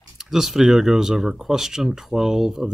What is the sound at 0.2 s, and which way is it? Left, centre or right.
Speech, centre.